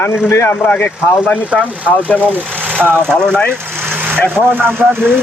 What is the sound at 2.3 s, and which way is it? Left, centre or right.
Vehicle, right.